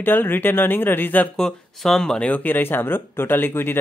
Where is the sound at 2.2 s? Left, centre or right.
Left.